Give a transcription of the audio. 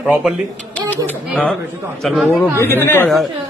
Properly. हाँ चलो। ये कितने?